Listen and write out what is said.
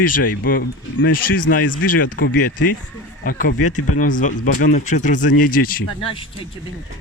Wyżej, bo mężczyzna jest wyżej od kobiety, a kobiety będą zbawione przez rodzenie dzieci. 12, 9.